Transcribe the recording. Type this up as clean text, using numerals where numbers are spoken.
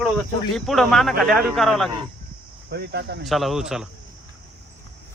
ती पुढं मान खाली आडवी करावं लागते. चला हो, चला.